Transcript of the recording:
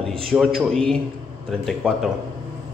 18 y 34.